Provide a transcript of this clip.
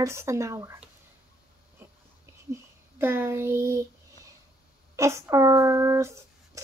An hour. The SR.